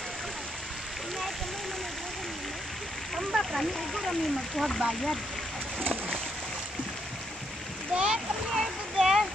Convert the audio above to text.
Tambak rami, igo rami magkuhag bayad. De, come here, de.